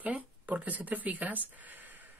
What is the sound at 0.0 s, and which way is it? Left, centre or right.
Speech, right.